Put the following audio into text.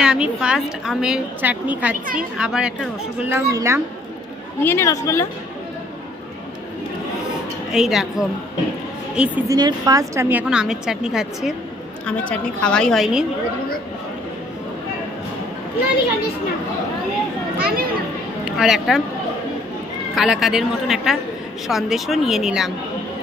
আমি ফার্স্ট আমের চাটনি খাচ্ছি, আবার একটা রসগোল্লাও নিলাম। নিয়ে নে রসগোল্লা। এই দেখো, এই সিজনের ফার্স্ট আমি এখন আমের চাটনি খাচ্ছি। আমের চাটনি খাওয়াই হয়নি। আর একটা কালাকাদের মতন একটা সন্দেশও নিয়ে নিলাম।